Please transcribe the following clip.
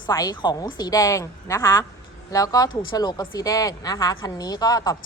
ใสของสีแดงนะคะ แล้วก็ถูกโฉลกกับสีแดงนะคะ คันนี้ก็ตอบ